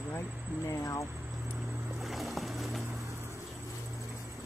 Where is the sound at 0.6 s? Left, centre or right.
Left.